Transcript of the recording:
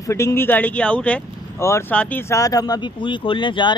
Fitting भी गाड़ी की आउट है और साथ ही साथ हम अभी पूरी खोलने जा रहे।